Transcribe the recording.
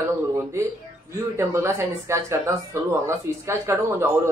உங்களுக்கு வந்து UV temper glass and scratch card தான் சொல்லுவாங்க. ஸோ ஸ்க்ராட்ச் கார்டும் கொஞ்சம் அவ்வளோ.